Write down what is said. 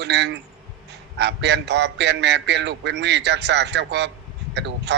หนึ่ง เปลี่ยนพ่อเปลี่ยนแม่ เปลี่ยนลูกเปลี่ยนเมีย จักชาติจักภพ กระดูกท